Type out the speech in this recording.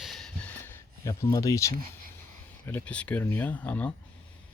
Yapılmadığı için böyle pis görünüyor ama.